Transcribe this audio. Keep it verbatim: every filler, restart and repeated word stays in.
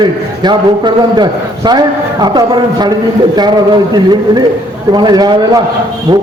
या भोकरदन साहेब, आतापर्यंत साडेतीन ते चार हजाराची लीड दिली तुम्हाला. यावेळेला.